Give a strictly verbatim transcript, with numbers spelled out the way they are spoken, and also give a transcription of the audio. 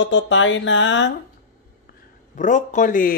Luto tayo ng broccoli.